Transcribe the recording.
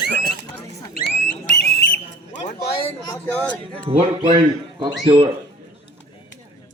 1 point, Kaksewar. 1 point, Kaksewar.